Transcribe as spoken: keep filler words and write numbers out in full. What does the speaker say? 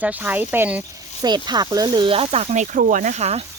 จะใช้เป็นเศษผักเหลือๆจากในครัวนะคะ